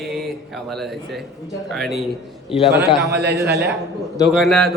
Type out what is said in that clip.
कामाला जायचंय आणि हिला बघा. कामाला जायचं झाल्या. दोघांना.